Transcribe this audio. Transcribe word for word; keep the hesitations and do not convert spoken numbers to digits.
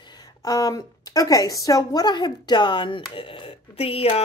Um, okay, so what I have done, the... Uh,